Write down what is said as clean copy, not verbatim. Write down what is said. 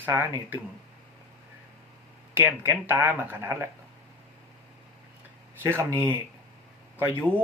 ษานี่ตึง แก่นแก่นตามาขนาดแล้ว เสียกำนี้ ก็อยู่